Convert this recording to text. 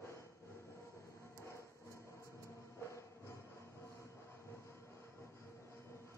(no speech)